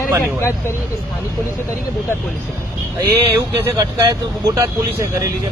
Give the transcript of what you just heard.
અટકાયત કરી એ સ્થાનિક પોલીસે કરી કે બોટાદ પોલીસે? એ એવું કહે છે કે અટકાયત બોટાદ પોલીસે કરેલી છે.